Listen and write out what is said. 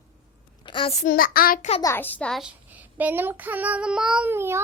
Aslında arkadaşlar, benim kanalım olmuyor.